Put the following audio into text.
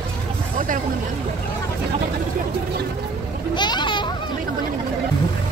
Oo, pero kung lang.